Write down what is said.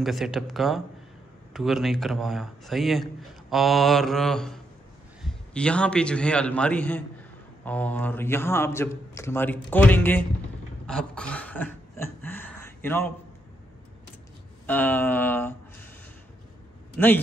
का सेटअप का टूर नहीं करवाया, सही है। और यहाँ पे जो है अलमारी है, और यहाँ आप जब अलमारी खोलेंगे आपको नहीं।